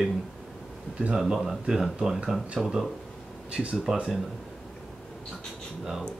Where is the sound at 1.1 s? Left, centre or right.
Centre.